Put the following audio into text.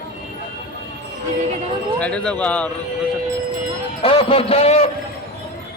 সাইডে যাও আর। এ পর্যায়ে।